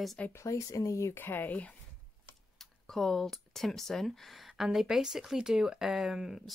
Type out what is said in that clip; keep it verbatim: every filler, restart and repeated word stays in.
There's a place in the U K called Timpson, and they basically do um,